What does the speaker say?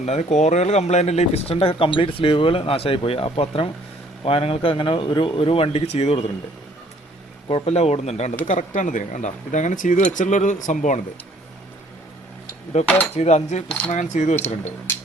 അത് കോറുകൾ കംപ്ലൈൻ്റ് ഇല്ല, ഈ പിസ്റ്റൻ്റെ കംപ്ലീറ്റ് സ്ലീവുകൾ നാശമായി പോയി. അപ്പോൾ അത്തരം വാഹനങ്ങൾക്ക് അങ്ങനെ ഒരു വണ്ടിക്ക് ചെയ്ത് കൊടുത്തിട്ടുണ്ട്. കുഴപ്പമില്ല, ഓടുന്നുണ്ട്. കണ്ടത് കറക്റ്റാണിത്. കണ്ടോ, ഇതങ്ങനെ ചെയ്ത് വെച്ചിട്ടുള്ളൊരു സംഭവമാണിത്. ഇതൊക്കെ ചെയ്ത് 5 പിസ്റ്റൺ അങ്ങനെ ചെയ്ത് വെച്ചിട്ടുണ്ട്.